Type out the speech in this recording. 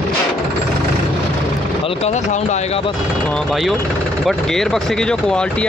हल्का सा साउंड आएगा बस भाइयों, बट गियर बक्से की जो क्वालिटी है।